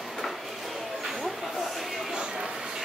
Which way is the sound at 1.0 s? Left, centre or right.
Centre.